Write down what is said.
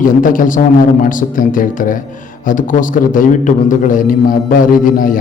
ಎಂಥ ಕೆಲಸವನ್ನಾರು ಮಾಡಿಸುತ್ತೆ ಅಂತ ಹೇಳ್ತಾರೆ. ಅದಕ್ಕೋಸ್ಕರ ದಯವಿಟ್ಟು ಬಂಧುಗಳೇ, ನಿಮ್ಮ ಹಬ್ಬ ಹರಿದಿನ.